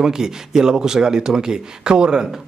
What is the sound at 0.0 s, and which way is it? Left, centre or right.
Speech, centre.